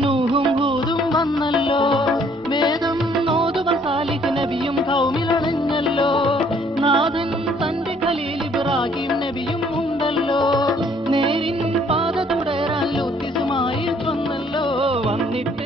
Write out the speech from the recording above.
നൂഹും ഹൂദും വന്നല്ലോ, വേദം നോതുവൻ സാലിഹ് നബിയും ഖൗമിലണഞ്ഞല്ലോ, നാഥൻ തന്റെ ഖലീൽ ഇബ്രാഹിം നബിയും ഉണ്ടല്ലോ, നേരിൻ പാത തുടരാൻ ലൂത്ത് ഇസ്മായിൽ ചൊന്നല്ലോ, വന്നിട്ട്.